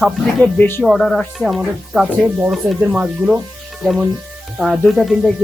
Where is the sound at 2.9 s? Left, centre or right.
Centre.